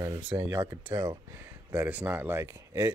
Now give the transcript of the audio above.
What I'm saying? Y'all could tell that it's not like